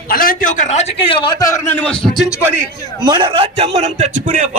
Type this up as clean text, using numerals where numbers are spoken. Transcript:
అలాంటి ఒక రాజకీయ వాతావరణాన్ని మనం సృష్టించుకొని మన రాజ్యం మనం తెచ్చుకునే.